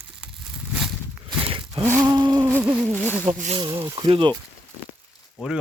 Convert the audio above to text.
아, 그래도.